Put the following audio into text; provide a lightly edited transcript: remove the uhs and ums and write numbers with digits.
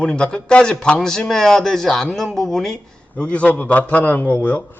부분입니다. 끝까지 방심해야 되지 않는 부분이 여기서도 나타나는 거고요.